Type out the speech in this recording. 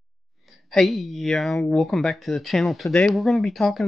Hey, welcome back to the channel. Today we're going to be talking